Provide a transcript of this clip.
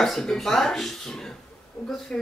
Sobie barszcz. W sumie. Ugotujemy.